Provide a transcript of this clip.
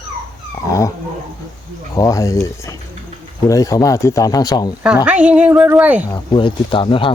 เอา ขอให้ผู้ใดเข้ามาติดตามทางช่อง ค่ะ เนาะ ให้เฮงๆ รวยๆ ผู้ใดติดตามแนวทาง